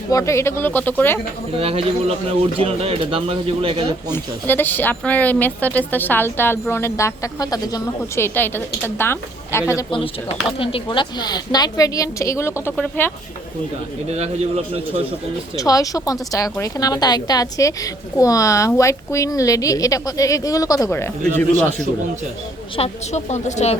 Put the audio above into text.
Water, এটাগুলো কত করে? এটা রাখা যাবে হলো আপনার অরিজিনালটা, এটা দাম রাখা যাবে হলো 1050। যাতে আপনার ওই মেস্তা টেস্তা শাল টাল ব্রণের দাগ টাগ হয় তাদের জন্য হচ্ছে এটা। এটার দাম 1050 টাকা, authentic product. Night radiant এগুলো কত করে ভাইয়া? কোনটা? এটা রাখা যাবে হলো আপনার 650 টাকা। 650 টাকা করে। এখানে আমাদের আরেকটা আছে white queen lady, এটা এগুলো কত করে? যেগুলো 800 50। 750 টাকা।